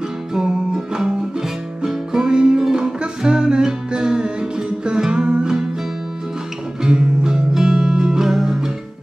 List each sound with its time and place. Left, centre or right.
0.3 s music: centre
6.8 s music: centre